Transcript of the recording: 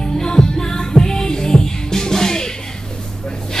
No, not really. Wait.